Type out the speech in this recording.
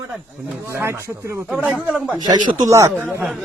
60-70 lakh.